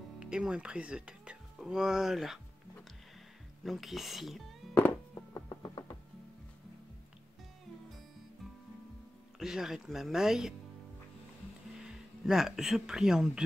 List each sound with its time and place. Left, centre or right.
0.2 s speech: centre
3.6 s speech: centre
5.3 s music: left
9.4 s speech: centre
11.8 s speech: centre